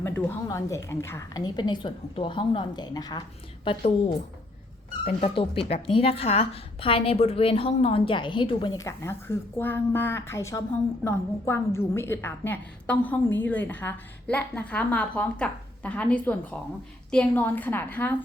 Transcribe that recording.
มาดูห้องนอนใหญ่กันค่ะ อันนี้เป็นในส่วนของตัวห้องนอนใหญ่นะคะ ประตู เป็นประตูปิดแบบนี้นะคะ ภายในบริเวณห้องนอนใหญ่ให้ดูบรรยากาศนะคือกว้างมาก ใครชอบห้องนอนกว้างๆอยู่ไม่อึดอัดเนี่ยต้องห้องนี้เลยนะคะ และนะคะมาพร้อมกับนะคะในส่วนของเตียงนอนขนาด 5